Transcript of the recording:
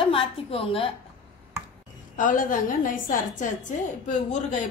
மாற்றிக்கோங்க. அவ்வளோதாங்க, நைஸாக அரைச்சாச்சு. இப்போ ஊறுகாய்.